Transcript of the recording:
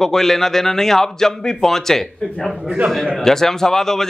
को कोई लेना देना नहीं है। आप जब भी पहुंचे, जैसे हम 2:15 बजे।